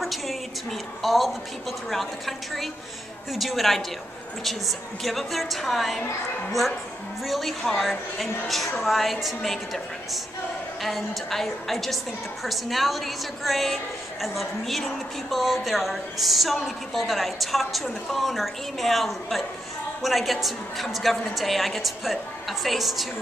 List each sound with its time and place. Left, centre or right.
0.0 s a woman's voice: centre
7.2 s a woman's voice: centre